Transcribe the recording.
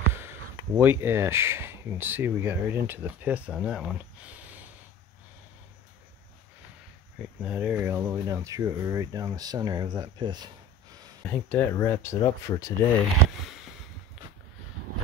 White ash. You can see we got right into the pith on that one. Right in that area, all the way down through it, right down the center of that pith. I think that wraps it up for today.